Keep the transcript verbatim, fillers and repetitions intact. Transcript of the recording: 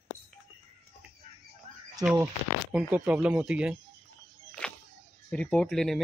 जो उनको प्रॉब्लम होती है रिपोर्ट लेने में।